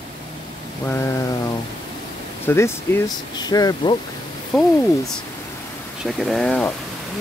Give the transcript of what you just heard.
Wow. So this is Sherbrook Falls. Check it out.